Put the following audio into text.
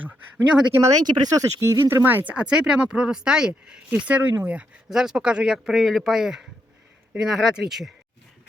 В нього такі маленькі присосочки, і він тримається, а цей прямо проростає і все руйнує. Зараз покажу, як приліпає виноград вічі.